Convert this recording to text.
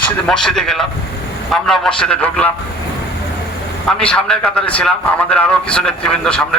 মসজিদে গেলাম, আমরা মসজিদে ঢুকলাম। আমি সামনের কাতারে ছিলাম, আমাদের আরো কিছু নেতৃবৃন্দ সামনে।